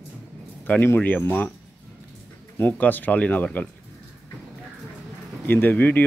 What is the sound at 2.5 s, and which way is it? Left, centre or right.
Speech, left.